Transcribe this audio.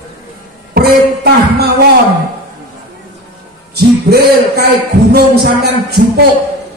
Perintah mawon. Jibril kae gunung sampean jupuk.